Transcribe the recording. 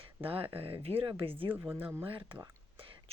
Да? Віра без діл, вона мертва.